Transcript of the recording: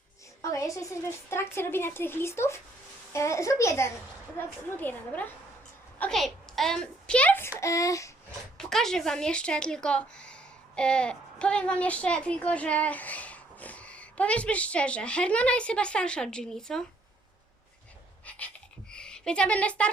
Okej, jeszcze jesteśmy w trakcie robienia tych listów. Zrób jeden. Zrób jeden, dobra? Okej, pierw pokażę wam jeszcze tylko, powiem wam jeszcze tylko, że powiedzmy szczerze, Hermiona jest chyba starsza od Ginny, co? Więc ja będę starsza.